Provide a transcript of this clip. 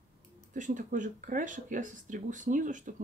Точно такой же краешек я состригу снизу, чтобы